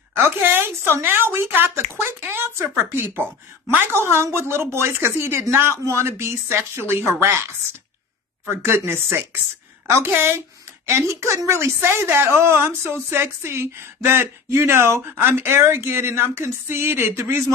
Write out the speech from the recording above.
Okay, so now we got the quick answer for people. Michael hung with little boys because he did not want to be sexually harassed, for goodness sakes. Okay? And he couldn't really say that, oh, I'm so sexy that, you know, I'm arrogant and I'm conceited. The reason